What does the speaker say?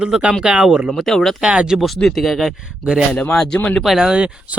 तर काम काय आवरलं. मग तेवढ्यात काय आजी बसू देते काय काय घरी आल्या. मग आजी म्हणली पहिला.